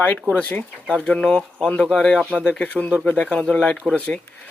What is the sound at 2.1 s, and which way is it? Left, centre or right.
Speech, left.